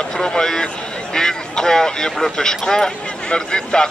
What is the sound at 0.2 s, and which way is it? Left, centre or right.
A man's voice, centre.